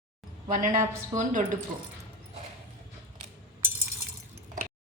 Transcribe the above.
1.5 spoon దొడ్డుప్పు.